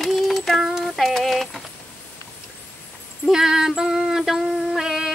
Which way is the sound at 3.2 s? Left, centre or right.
Centre.